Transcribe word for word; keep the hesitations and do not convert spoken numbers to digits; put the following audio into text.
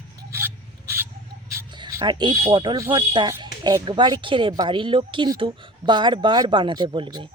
আর এই পটল ভর্তা একবার খেলে বাড়ির লোক কিন্তু বারবার বানাতে বলবে।